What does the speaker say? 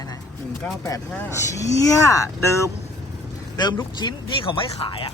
1985 เชี่ยเดิม เดิมทุกชิ้นที่เขาไม่ขายอ่ะ